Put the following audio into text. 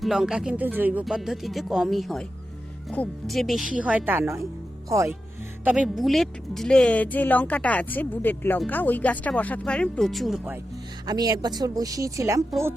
লঙ্কা কিন্তু জৈব পদ্ধতিতে কমই হয়, খুব যে বেশি হয় তা নয়, হয়। তবে বুলেট যে লঙ্কাটা আছে, বুলেট লঙ্কা, ওই গাছটা বসাতে পারেন, প্রচুর হয়। আমি এক বছর বসিয়েছিলাম,